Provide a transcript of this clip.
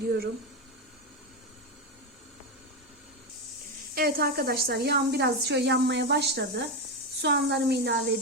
Ediyorum. Evet arkadaşlar, yağım biraz şöyle yanmaya başladı. Soğanlarımı ilave